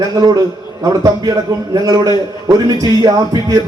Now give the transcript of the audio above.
ഞങ്ങളോട് നമ്മുടെ തമ്പിയടക്കം ഞങ്ങളിവിടെ ഒരുമിച്ച് ഈ ആംഫി തിയേറ്റർ.